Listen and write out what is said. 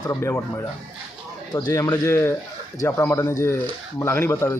માત્ર બે વોટ મળ્યા. તો જે એમણે જે આપણા માટેની જે લાગણી બતાવી.